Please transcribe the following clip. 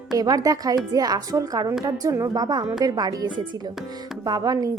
এবার দেখাই যে আসল কারণটার জন্য বাবা আমাদের বাড়ি এসেছিল। বাবা।